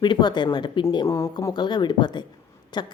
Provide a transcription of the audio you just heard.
విడిపోతాయి అన్నమాట. పిండి ముక్క ముక్కలుగా విడిపోతాయి. చక్కగా.